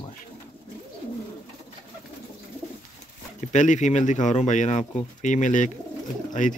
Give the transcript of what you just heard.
ये पहली फीमेल दिखा रहा हूँ भाई ना आपको। फीमेल एक आई थी।